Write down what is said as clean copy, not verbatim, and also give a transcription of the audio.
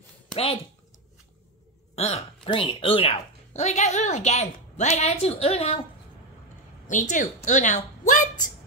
Red. Green, Uno. Oh, we got Uno again. What I gotta do, Uno. Me too, Uno. What?